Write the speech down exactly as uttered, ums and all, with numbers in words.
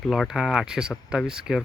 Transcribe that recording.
Plot हा आठशे सत्तावीस स्क्वेअर.